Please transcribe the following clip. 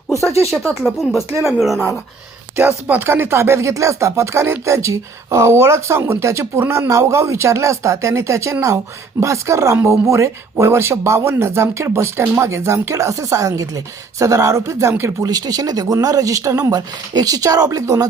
उसाच्या शेतात लपून बसलेला मिळून आला. त्यास पथकाने ताब्यात घेतले असता पथकाने त्यांची ओळख सांगून त्याचे पूर्ण नावगाव विचारले असता त्याने त्याचे नाव भास्कर रामभाऊ मोरे, वयवर्ष 52, जामखेड बसस्टँड मागे, जामखेड असे सांगितले. सदर आरोपी जामखेड पोलीस स्टेशन येथे गुन्हा रजिस्टर नंबर 104/2.